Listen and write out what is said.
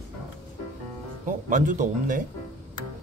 어? 만두도 없네?